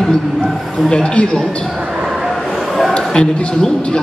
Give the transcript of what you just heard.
Komt uit Ierland. En het is een hond die